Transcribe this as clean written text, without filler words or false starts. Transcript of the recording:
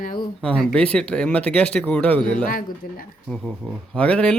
ನಾವು. ಹಾಂ, ಬೇಯಿಸಿಟ್ರೆ ಮತ್ತೆ ಗ್ಯಾಸ್ಟ್ರಿಕ್ ಕೂಡ ಆಗುದಿಲ್ಲ. ಆಗುದಿಲ್ಲ. ಓಹೋ ಹೋ, ಹಾಗಾದ್ರೆ.